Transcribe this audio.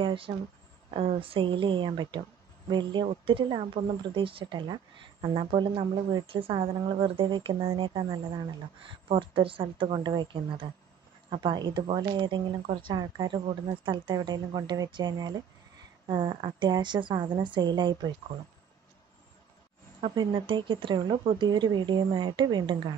അത്യാവശ്യം സെയിൽ ചെയ്യാൻ പറ്റും. വലിയ ഒത്തിരി ലാഭമൊന്നും പ്രതീക്ഷിച്ചിട്ടല്ല, എന്നാൽ പോലും നമ്മൾ വീട്ടിൽ സാധനങ്ങൾ വെറുതെ വെക്കുന്നതിനേക്കാൾ നല്ലതാണല്ലോ പുറത്തൊരു സ്ഥലത്ത് കൊണ്ട് വയ്ക്കുന്നത്. അപ്പോൾ ഇതുപോലെ ഏതെങ്കിലും കുറച്ച് ആൾക്കാർ കൂടുന്ന സ്ഥലത്ത് എവിടെയെങ്കിലും കൊണ്ട് വെച്ച് കഴിഞ്ഞാൽ അത്യാവശ്യ സാധനം സെയിലായി പോയിക്കോളും. അപ്പോൾ ഇന്നത്തേക്ക് ഇത്രയേ ഉള്ളൂ. പുതിയൊരു വീഡിയോയുമായിട്ട് വീണ്ടും കാണാം.